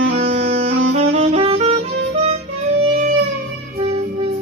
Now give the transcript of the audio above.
(no speech)